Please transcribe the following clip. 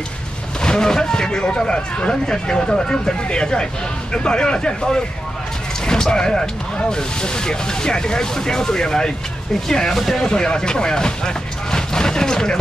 大餐一个卖50啦，大餐你食一个50啦，这毋知几块啊？这200了啦，这200了，200来啦，你好了，这几个，正这个不正个作业来，你正啊，不正个作业啊，先讲呀，来，不正个作业。